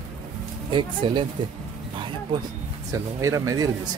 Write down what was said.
Excelente. Vaya pues, se lo va a ir a medir, dice.